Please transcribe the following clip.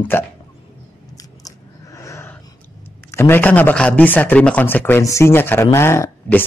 Dan mereka nggak bakal bisa terima konsekuensinya karena